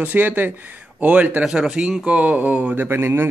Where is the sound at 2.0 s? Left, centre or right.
Right.